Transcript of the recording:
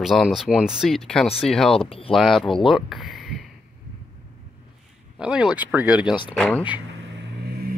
On this one seat to kind of see how the plaid will look. I think it looks pretty good against orange.